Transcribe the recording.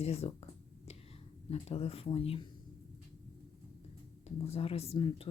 Зв'язок на телефоні. Тому зараз змонтую.